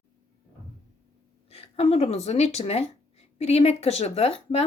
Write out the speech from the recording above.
Hamurumuzun içine bir yemek kaşığı da ben